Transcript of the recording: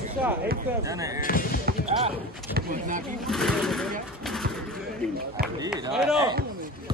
Shot, 8-7. I did. 8-0.